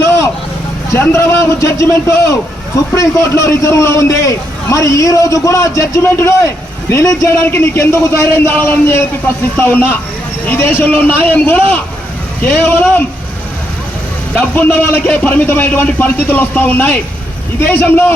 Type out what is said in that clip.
Chandrababu judgement సుప్రీంకోర్టులో reserve లో ఉంది. మరి ఈ రోజు కూడా జడ్జిమెంట్ రిలీజ్ చేయడానికి నీకెందుకు ధైర్యం చాలాలని చెప్పి ప్రశ్నిస్తా ఉన్నా. ఈ దేశంలో న్యాయం కూడా కేవలం డబ్బున్న వాళ్ళకే పరిమితమైనటువంటి పరిస్థితులు వస్తా ఉన్నాయి. ఈ దేశంలో.